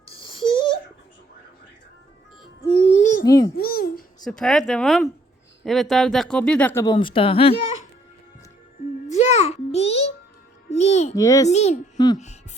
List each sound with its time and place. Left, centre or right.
0.1 s a sound: left
2.6 s music: left
3.2 s a child's voice: centre
3.6 s babbling: left
4.2 s speech: centre
6.9 s speech: left
9.0 s a sound: left
11.1 s a child's voice: centre
11.4 s speech: left
12.1 s music: left